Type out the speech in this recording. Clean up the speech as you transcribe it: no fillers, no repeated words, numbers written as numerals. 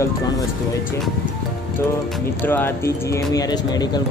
ત્રણ વસ્તુ હોય છે. તો મિત્રો, આ હતી જીએમઈઆરએસ મેડિકલ.